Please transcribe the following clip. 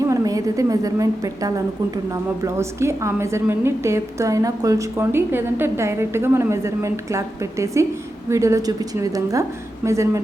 మనం ఏదైతే మెజర్మెంట్ పెట్టాలనుకుంటున్నామో బ్లౌజ్కి ఆ మెజర్మెంట్ని టేప్తో అయినా కొలుచుకోండి, లేదంటే డైరెక్ట్గా మనం మెజర్మెంట్ క్లాత్ పెట్టేసి వీడియోలో చూపించిన విధంగా మెజర్మెంట్.